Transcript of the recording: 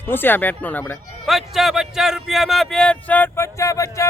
શું છે આ પેન્ટનું આપણે? 50 50 રૂપિયામાં પેન્ટ શર્ટ, 50 50.